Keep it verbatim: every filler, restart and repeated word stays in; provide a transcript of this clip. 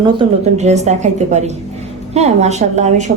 নতুন নতুন ড্রেস দেখাইতে পারি। হ্যাঁ, মাশাআল্লাহ, আমি সব।